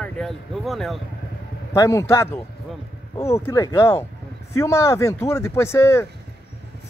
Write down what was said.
Nardelli. Eu vou nela. Vai montado? Vamos. Oh, que legal. Filma a aventura, depois você.